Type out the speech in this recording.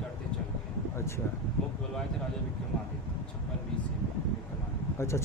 करते चल गए। अच्छा। वो बुलवाए थे राजा विक्रमादित्य 56 BC में विक्रमादित्य। अच्छा।